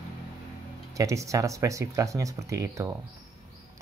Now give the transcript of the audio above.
Jadi secara spesifikasinya seperti itu.